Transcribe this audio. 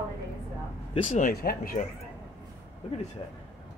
This is a nice hat, Michelle. Look at this hat.